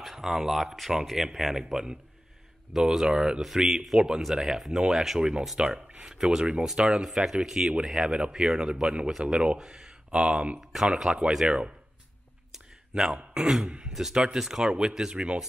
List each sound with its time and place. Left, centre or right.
0.0 s speech: centre
5.6 s speech: centre
9.6 s speech: centre
10.1 s speech: right
10.6 s speech: centre
12.5 s a sound: centre
13.3 s speech: centre
13.9 s speech: centre